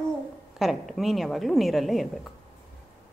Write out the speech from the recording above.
Correct, ಮೀನು ಯಾವಾಗಲೂ ನೀರಲ್ಲೇ ಇರಬೇಕು.